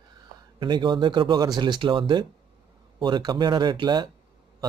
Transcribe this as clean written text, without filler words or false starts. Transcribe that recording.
இன்றைக்கி வந்து crypto currency லிஸ்ட்டில் வந்து ஒரு கம்மியான ரேட்டில்.